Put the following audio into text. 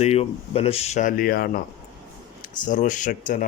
ദൈവം ബലശാലിയാണ്, സർവശക്തനാണ്.